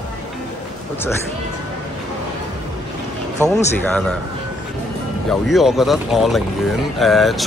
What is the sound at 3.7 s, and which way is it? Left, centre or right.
Speech, centre.